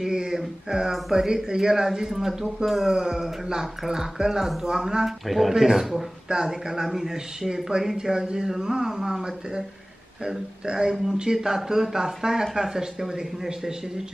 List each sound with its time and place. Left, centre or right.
0.0 s a sound: centre
1.1 s speech: centre
6.2 s speech: centre